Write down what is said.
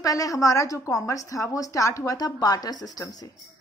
पहले हमारा जो कॉमर्स था वो स्टार्ट हुआ था बार्टर सिस्टम से।